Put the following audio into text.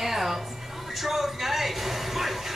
Out. Control ไง